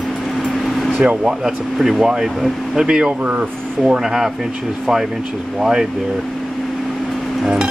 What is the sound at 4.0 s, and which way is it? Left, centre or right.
Speech, centre.